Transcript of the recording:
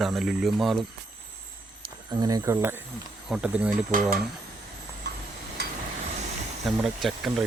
ലുലുമാളും അങ്ങനെയൊക്കെയുള്ള ഓട്ടത്തിന് വേണ്ടി പോവുകയാണ്. നമ്മുടെ ചെക്കൻ.